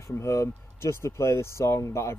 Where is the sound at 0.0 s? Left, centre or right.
Left.